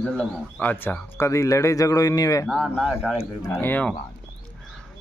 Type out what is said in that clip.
अच्छा, कदी लड़ाई झगड़ो ही नी वे? ना, ना, टाळे करी। यूं।